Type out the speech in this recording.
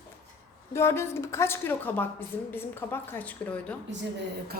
Gördüğünüz gibi kaç kilo kabak bizim? Bizim kabak kaç kiloydu? Bizim.